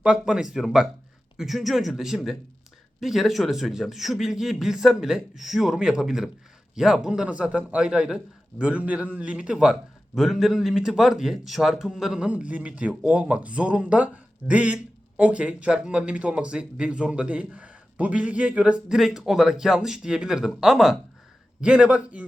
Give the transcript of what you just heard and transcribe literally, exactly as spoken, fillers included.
Bakmanı istiyorum. Bak. Üçüncü öncülde şimdi bir kere şöyle söyleyeceğim. Şu bilgiyi bilsem bile şu yorumu yapabilirim. Ya bunların zaten ayrı ayrı bölümlerin limiti var. Bölümlerin limiti var diye çarpımlarının limiti olmak zorunda değil. Okey, çarpımların limiti olmak zorunda değil. Bu bilgiye göre direkt olarak yanlış diyebilirdim. Ama gene bak.